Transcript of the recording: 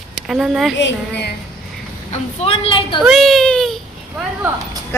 ના. આમ ફોન લાઈ તો. ઉઈ. બરોબર.